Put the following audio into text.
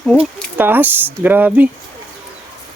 Oh, taas. Grabe.